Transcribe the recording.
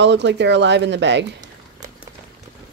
All look like they're alive in the bag.